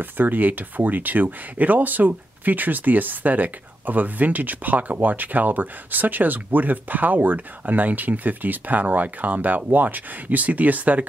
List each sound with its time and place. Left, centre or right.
0.0 s speech: right